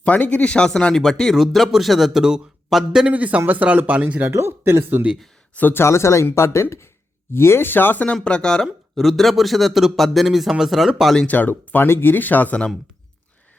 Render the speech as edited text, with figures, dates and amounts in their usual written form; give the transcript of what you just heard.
ఫణిగిరి శాసనాన్ని బట్టి రుద్రపురుషదత్తుడు 18 సంవత్సరాలు పాలించినట్లు తెలుస్తుంది. సో చాలా చాలా ఇంపార్టెంట్. ఏ శాసనం ప్రకారం రుద్రపురుషదత్తుడు 18 సంవత్సరాలు పాలించాడు? ఫణిగిరి శాసనం.